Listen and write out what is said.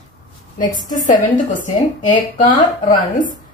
Next seventh question, a car runs